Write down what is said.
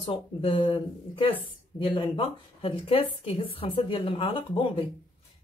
بالكاس ديال العنبه، هذا الكاس كيهز 5 ديال المعالق bombé.